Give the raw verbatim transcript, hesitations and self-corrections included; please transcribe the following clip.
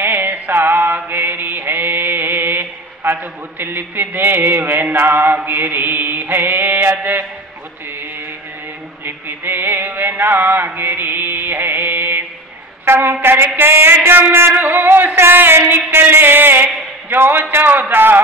सागरी है, अद्भुत लिपि देवनागरी है, अद्भुत लिपि देवनागरी है। शंकर के डमरू से निकले जो चौदह।